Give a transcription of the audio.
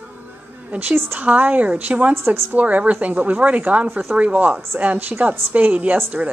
And she's tired. She wants to explore everything, but we've already gone for 3 walks, and she got spayed yesterday.